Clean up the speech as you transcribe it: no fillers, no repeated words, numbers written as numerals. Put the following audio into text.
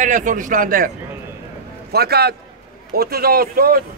Sonuçlandı. Fakat 30 Ağustos.